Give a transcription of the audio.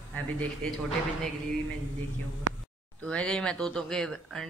अभी देखते हैं छोटे पिंजरे के लिए भी मैं लेके आऊँगा। तो वैसे ही मैं तोतों के।